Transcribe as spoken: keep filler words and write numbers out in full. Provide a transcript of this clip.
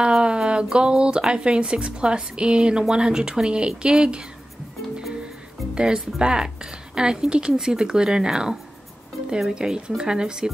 Uh, gold iPhone six Plus in one hundred twenty-eight gig. There's the back, and I think you can see the glitter now. There we go, you can kind of see.